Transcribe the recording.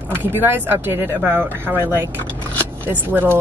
I'll keep you guys updated about how I like this little